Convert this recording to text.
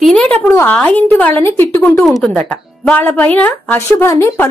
తినేటప్పుడు ఆ ఇంటి వాళ్ళని తిట్టుకుంటూ ఉంటుందట. వాళ్ళపైన అశుభాన్ని.